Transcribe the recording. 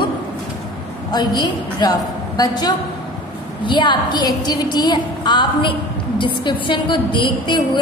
और ये रफ। बच्चों, ये आपकी एक्टिविटी है। आपने डिस्क्रिप्शन को देखते हुए।